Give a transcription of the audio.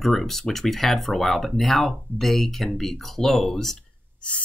Groups, which we've had for a while, but now they can be closed.